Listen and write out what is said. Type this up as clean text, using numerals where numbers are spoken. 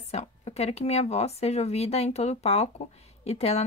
Eu quero que minha voz seja ouvida em todo o palco e tela.